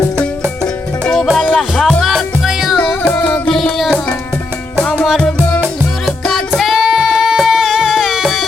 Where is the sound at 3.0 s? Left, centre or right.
Centre.